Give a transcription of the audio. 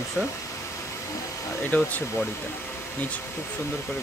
অংশ, আর এটা হচ্ছে বডিটা, নিচ খুব সুন্দর করে।